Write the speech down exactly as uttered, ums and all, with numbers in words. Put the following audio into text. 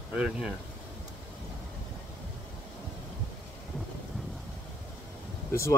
Right in here. This is why.